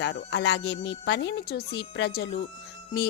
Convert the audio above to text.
అలాగే మీ పనిని చూసి ప్రజలు మీ